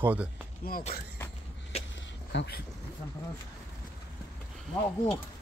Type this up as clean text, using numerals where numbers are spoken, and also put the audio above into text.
Ovde. Mogu. Kako sam prošao? Mogu.